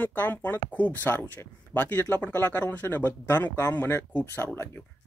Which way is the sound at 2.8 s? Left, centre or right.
Left.